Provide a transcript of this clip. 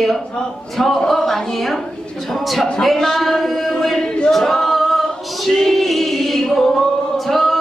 저업 아니에요? 내 마음을 적시고.